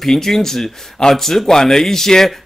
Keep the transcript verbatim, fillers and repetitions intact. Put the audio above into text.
平均值啊，只管了一些。